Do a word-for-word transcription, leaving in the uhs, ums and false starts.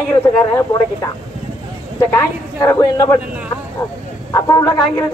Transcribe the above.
காங்கிரஸ்காரன் முடக்கிட்டான். இந்த காங்கிரஸ்காரங்க என்ன பண்ணா, அப்ப உள்ள காங்கிரஸ்.